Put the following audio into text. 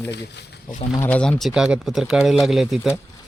लगेच. हो का, महाराज आमचे कागदपत्र काढू लागले तिथं.